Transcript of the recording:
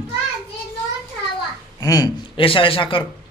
ऐसा ऐसा कर।